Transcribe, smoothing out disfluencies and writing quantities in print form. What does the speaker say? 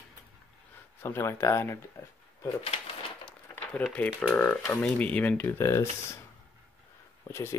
Something like that, and I put a paper, or maybe even do this, which is